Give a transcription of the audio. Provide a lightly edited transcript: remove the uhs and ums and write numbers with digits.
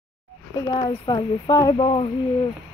Hey guys, Fiery Fireball here.